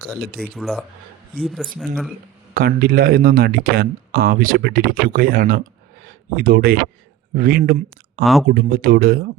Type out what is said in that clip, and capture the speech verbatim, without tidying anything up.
കാലത്തേക്കുള്ള ഈ പ്രശ്നങ്ങൾ കണ്ടില്ല എന്ന് നടിക്കാൻ ആവശ്യപ്പെട്ടിരിക്കുകയാണ്. ഇതോടെ വീണ്ടും ആ കുടുംബത്തോട്.